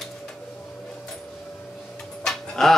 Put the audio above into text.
Ah.